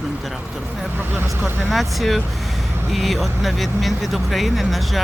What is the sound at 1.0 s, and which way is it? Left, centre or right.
Speech, right.